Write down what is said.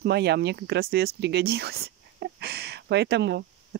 Моя, мне как раз вес пригодился. Поэтому.